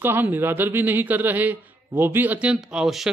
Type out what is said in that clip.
हम निरादर भी नहीं कर रहे, वो भी अत्यंत आवश्यक।